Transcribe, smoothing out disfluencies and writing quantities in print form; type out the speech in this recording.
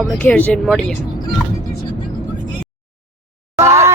આપણે ઘેર જઈને મળીએ.